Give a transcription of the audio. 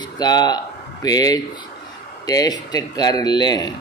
का patch test कर लें।